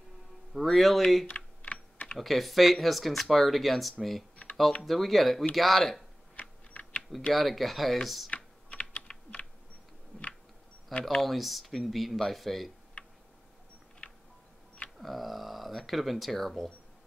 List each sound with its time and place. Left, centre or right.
0.5 s speech: centre
1.2 s typing: left
2.1 s speech: centre
4.4 s computer keyboard: left
4.8 s speech: centre
6.7 s typing: left
7.3 s speech: centre
8.6 s typing: left
10.1 s a sound: centre
10.9 s speech: left
11.1 s speech: centre
13.0 s tick-tock: left
15.0 s speech: centre